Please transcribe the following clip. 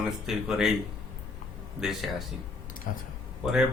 স্থির করেই দেশে আসি। আচ্ছা। পরে।